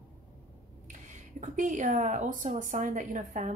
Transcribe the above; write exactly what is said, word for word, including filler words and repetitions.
It could be uh, also a sign that, you know, family.